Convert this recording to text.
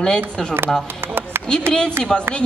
Является журнал. И третий, последний.